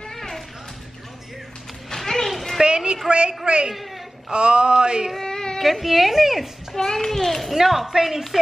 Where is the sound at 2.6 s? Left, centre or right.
Right.